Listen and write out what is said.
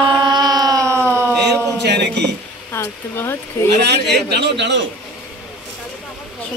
এরকম চাই নাকি? आप तो बहुत खुश। আরে আরে, দাঁড়াও দাঁড়াও।